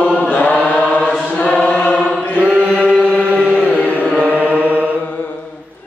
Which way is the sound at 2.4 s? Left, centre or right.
Right.